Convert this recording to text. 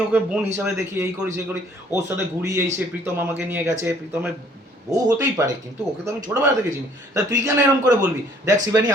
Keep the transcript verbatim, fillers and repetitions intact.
ওকে বোন হিসাবে দেখি, এই করি সেই করি, ওর সাথে ঘুরি, এই সে প্রীতম আমাকে নিয়ে গেছে, প্রীতমের বউ হতেই পারে, কিন্তু ওকে তো আমি ছোটবেলা থেকে চিনি। তা তুই কেন এরকম করে বলবি? দেখ শিবানী।